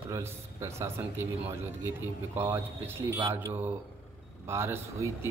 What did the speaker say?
Police प्रशासन की भी मौजूदगी थी, because पिछली बार जो बारिश हुई थी।